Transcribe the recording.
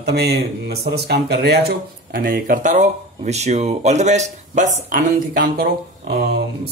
તમે સરસ કામ કરી રહ્યા છો અને કરતા રહો. Wish you all the best. બસ આનંદથી કામ કરો.